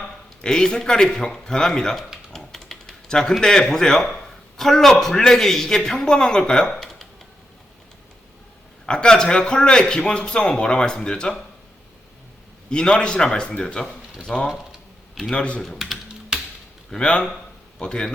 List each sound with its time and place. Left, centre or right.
0.4 s a man's voice: centre
2.3 s typing: centre
3.4 s a man's voice: centre
8.9 s a man's voice: centre
12.7 s a man's voice: centre
15.6 s speech: centre
16.9 s a man's voice: centre